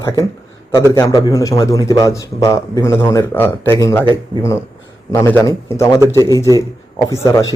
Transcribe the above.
থাকেন তাদেরকে আমরা বিভিন্ন সময় দুর্নীতিবাজ বা বিভিন্ন ধরনের ট্যাগিং লাগাই, বিভিন্ন নামে জানি। কিন্তু আমাদের যে এই যে অফিসাররা,